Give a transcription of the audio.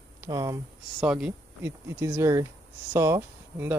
soggy. It is very soft.